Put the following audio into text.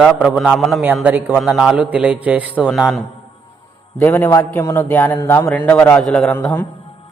ప్రభునామను మీ అందరికీ వందనాలు తెలియచేస్తూ ఉన్నాను. దేవుని వాక్యమును ధ్యానిందాం. రెండవ రాజుల గ్రంథం.